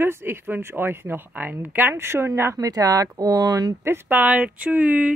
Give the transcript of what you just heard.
Ich wünsche euch noch einen ganz schönen Nachmittag und bis bald. Tschüss.